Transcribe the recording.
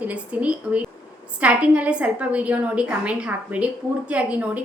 ತಿಳಿಸ್ತೀನಿ. ಸ್ಟಾರ್ಟಿಂಗಲ್ಲೇ ಸ್ವಲ್ಪ ವಿಡಿಯೋ ನೋಡಿ ಕಮೆಂಟ್ ಹಾಕಬೇಡಿ, ಪೂರ್ತಿಯಾಗಿ ನೋಡಿ.